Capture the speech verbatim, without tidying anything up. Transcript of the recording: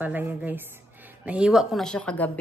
Palaya, guys. Nahiwa ko na siya kagabi.